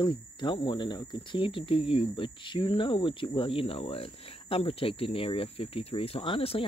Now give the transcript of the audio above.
Really don't want to know. Continue to do you, but you know what you, well, you know what. I'm protecting Area 53. So honestly,